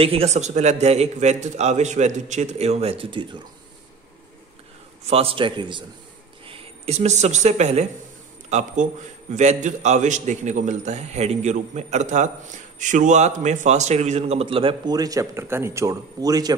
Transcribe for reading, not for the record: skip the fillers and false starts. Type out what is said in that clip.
देखिएगा सबसे पहले अध्याय 1, वैद्युत आवेश, वैद्युत क्षेत्र एवं वैद्युत द्विध्रुव, fast track revision. इसमें सबसे पहले आपको वैद्युत आवेश देखने को मिलता है हेडिंग के रूप में, अर्थात शुरुआत में fast track revision का मतलब है पूरे चैप्टर का निचोड़, पूरे।